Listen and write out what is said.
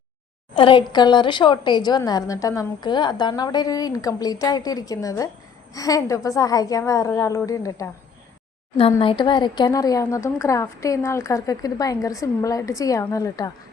Red colour shortage വന്നായിരുന്നു കേട്ടോ നമുക്ക്. അതാണ് അവിടെ ഒരു ഇൻകംപ്ലീറ്റ് ആയിട്ട് ഇരിക്കുന്നത്. എന്റെ ഒപ്പം സഹായിക്കാൻ വേറൊരാൾ കൂടി ഉണ്ട് കേട്ടോ. നന്നായിട്ട് വരയ്ക്കാൻ അറിയാവുന്നതും ക്രാഫ്റ്റ് ചെയ്യുന്ന ആൾക്കാർക്കൊക്കെ ഇത് ഭയങ്കര സിമ്പിളായിട്ട് ചെയ്യാവുന്നതല്ല കേട്ടോ.